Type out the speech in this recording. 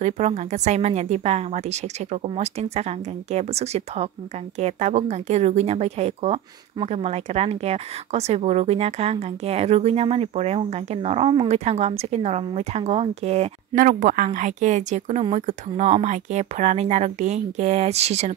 Kwrwi phuru hwnkha hwnkhe chaimanya diba, watwi sek sek rogo mosdeng chakha hwnkha hwnkhe bwswk se thok hwnkha hwnkhe tabuk hwnkha hwnkhe rwgwi nabaikha eko. Omo khe mwlai kwran hwnkhe kosoi bo rwgwi nakha hwnkha hwnkhe rwgwi namani pore hwnkha hwnkhe norom wngwi thango, amswk khe norom wngwi thango hwnkhe norok bo ang hai khe jekunu mui kwthwng no omo hai khe phwranwi narwkdi hwnkhe season.